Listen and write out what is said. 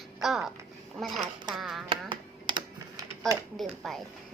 ก็มาทาตานะ เออดื่มไป